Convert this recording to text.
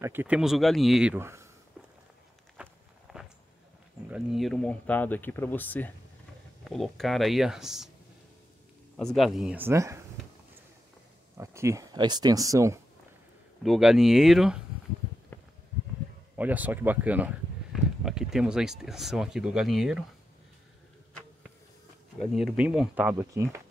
Aqui temos o galinheiro. Um galinheiro montado aqui para você colocar aí as galinhas, né? Aqui a extensão do galinheiro. Olha só que bacana. Aqui temos a extensão aqui do galinheiro. Galinheiro bem montado aqui, hein?